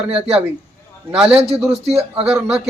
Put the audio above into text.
करण्यात यावी. नाल्यांची दुरुस्ती अगर न.